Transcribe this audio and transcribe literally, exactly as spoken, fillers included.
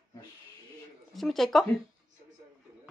しもちゃん行こう。